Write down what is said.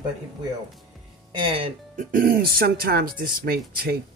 But it will. And sometimes this may take